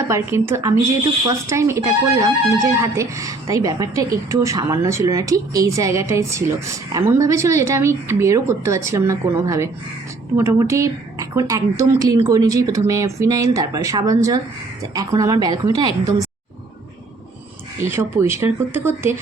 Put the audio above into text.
ব্যাপার, কিন্তু আমি যেহেতু ফার্স্ট টাইম এটা করলাম নিজের হাতে, তাই ব্যাপারটা একটুও সামান্য ছিল না। ঠিক এই জায়গাটাই ছিল, এমনভাবে ছিল যেটা আমি বেরও করতে পারছিলাম না কোনোভাবে। মোটামুটি এখন একদম ক্লিন করে নিয়েছি, প্রথমে ফিনাইল, তারপর সাবান জল। এখন আমার ব্যালকনিটা একদম এইসব পরিষ্কার করতে করতে।